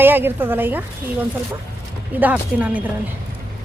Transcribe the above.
ಆಗಿರ್ತದಲ್ಲ ಈಗ. ಈಗ ಒಂದು ಸ್ವಲ್ಪ ಇದು ಹಾಕ್ತೀನಿ ನಾನು ಇದರಲ್ಲಿ.